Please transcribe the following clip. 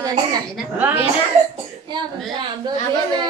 यहाँ हुनुहुन्छ हाम्रो।